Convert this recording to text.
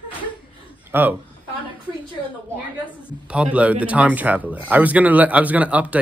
Oh. Found a creature in the water. Pablo, the time traveler. I was gonna update.